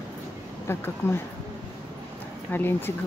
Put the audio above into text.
Так как мы о ленте.